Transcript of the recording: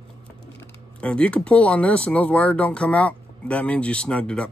And if you can pull on this and those wires don't come out, that means you snugged it up